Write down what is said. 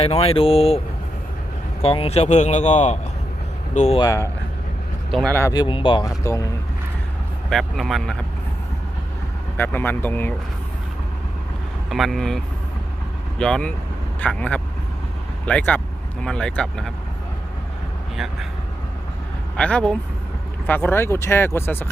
น้อยดู กองเชื้อเพลิงแล้วก็ ดู ตรงนั้นแหละครับที่ผมบอกครับ ตรง แป๊บน้ำมันนะครับ แป๊บน้ำมันตรง น้ำมัน ย้อนถังนะครับ ไหลกลับน้ำมันไหลกลับนะครับ นี่ฮะ ไปครับผม ฝากกดไลค์กดแชร์กด subscribe.